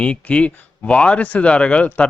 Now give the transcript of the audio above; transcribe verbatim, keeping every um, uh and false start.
நீக்கி வாரிசுதாரர்கள்.